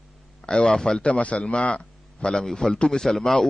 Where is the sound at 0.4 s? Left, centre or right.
Centre.